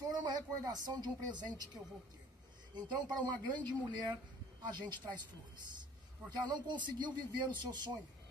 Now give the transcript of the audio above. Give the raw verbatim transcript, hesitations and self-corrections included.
Flor é uma recordação de um presente que eu vou ter. Então, para uma grande mulher, a gente traz flores. Porque ela não conseguiu viver o seu sonho.